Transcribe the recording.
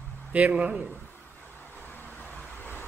තේරුණා නේද?